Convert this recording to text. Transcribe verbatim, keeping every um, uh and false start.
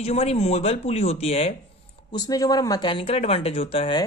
जो हमारी movable pulley होती है उसमें जो हमारा मैकेनिकल एडवांटेज होता है।